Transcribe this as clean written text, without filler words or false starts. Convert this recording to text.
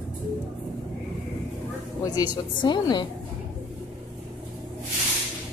Вот здесь вот цены.